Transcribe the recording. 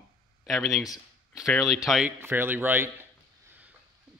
Everything's fairly tight, fairly right.